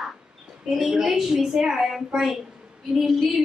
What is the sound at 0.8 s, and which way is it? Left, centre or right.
A woman's voice, centre.